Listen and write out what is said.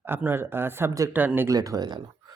আপনার সাবজেক্টটা নেগলেক্ট হয়ে গেল।